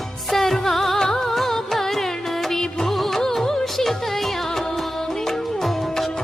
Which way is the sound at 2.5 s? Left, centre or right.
Left.